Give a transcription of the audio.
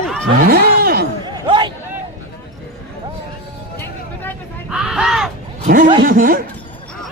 ఆ! ఆహాహా.